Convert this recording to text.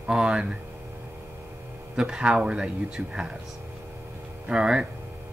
on the power that YouTube has. Alright?